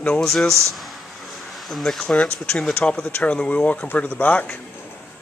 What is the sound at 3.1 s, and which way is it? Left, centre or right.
Speech, left.